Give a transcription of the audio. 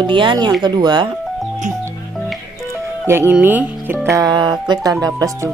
Kemudian yang kedua, yang ini kita klik tanda plus juga.